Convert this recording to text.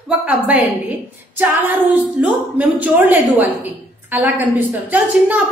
ఒక అబ్బాయి అండి, చాలా రోజులు మేము చూడలేదు వాళ్ళకి, అలా కనిపిస్తారు. చాలా చిన్న.